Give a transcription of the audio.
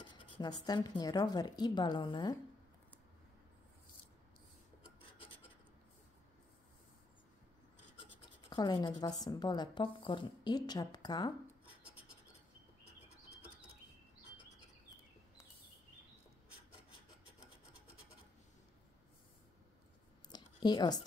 Następnie rower i balony. Kolejne dwa symbole, popcorn i czapka. I ostatni.